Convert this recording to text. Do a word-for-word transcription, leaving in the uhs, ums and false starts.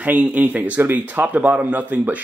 Hanging anything. It's gonna be top to bottom, nothing but